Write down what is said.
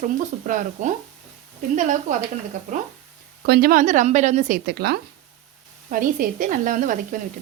ரொம்ப சூப்பராக இருக்கும். இந்த அளவுக்கு வதக்கினதுக்கப்புறம் கொஞ்சமாக வந்து ரம்பையில் வந்து சேர்த்துக்கலாம். அதையும் சேர்த்து நல்லா வந்து வதக்கி வந்து விட்டுடலாம்.